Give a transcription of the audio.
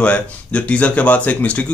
है, जो टीजर के बाद से एक मिस्ट्री।